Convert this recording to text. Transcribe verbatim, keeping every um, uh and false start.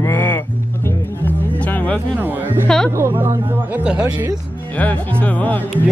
You turning lesbian or what? Huh? What the hell she is? Yeah, she said love.